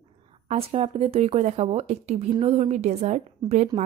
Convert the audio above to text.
আজকে আমি আপনাদের তৈরি করে দেখাবো একটি ভিন্নধর্মী ডেজার্ট ব্রেড।